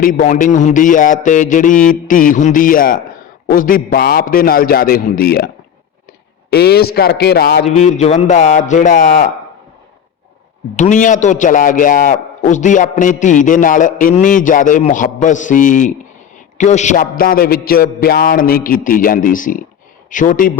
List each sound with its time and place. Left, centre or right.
0.0 s a man's voice: left
6.5 s a man's voice: left
7.6 s a sound: left
10.8 s a man's voice: left